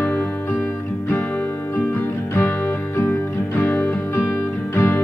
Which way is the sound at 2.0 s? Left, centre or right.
Left.